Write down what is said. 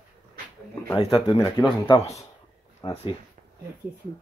Ahí está, mira, aquí lo sentamos. Así.